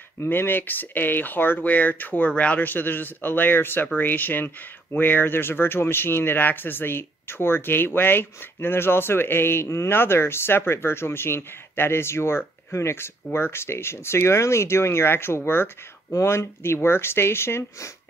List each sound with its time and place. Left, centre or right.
0.2 s speech: left
16.1 s speech: left